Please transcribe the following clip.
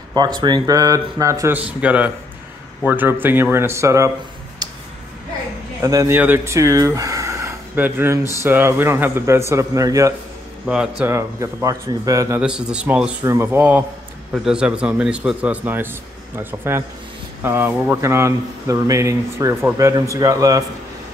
Box spring bed, mattress. We got a wardrobe thingy we're gonna set up. And then the other two bedrooms, we don't have the bed set up in there yet, but we got the box spring bed. Now this is the smallest room of all, but it does have its own mini split, so that's nice. Nice little fan. We're working on the remaining 3 or 4 bedrooms we got left.